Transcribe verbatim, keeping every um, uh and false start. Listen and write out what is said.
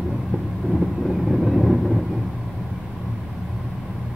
(no speech)